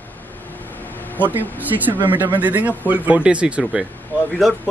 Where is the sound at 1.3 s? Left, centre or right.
Right.